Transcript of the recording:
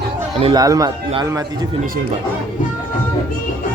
आणि लाल मातीची फिनिशिंग पहा.